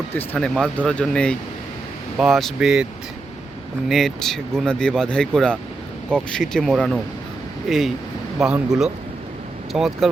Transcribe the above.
স্থানে মাছ ধরার জন্য এই বাঁশ, বেত, নেট, গুনা দিয়ে বাধাই করা ককশিটে মোড়ানো এই বাহনগুলো চমৎকার।